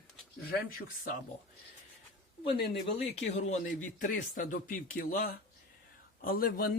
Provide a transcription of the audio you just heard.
Жемчуг Сабо. Вони невеликі грони, від 300 до пів кіла, але вони.